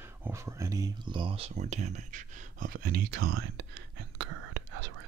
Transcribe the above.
or for any loss or damage of any kind incurred as a